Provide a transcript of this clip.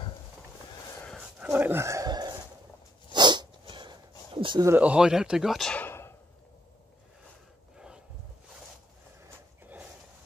Right then. This is a little hideout they got.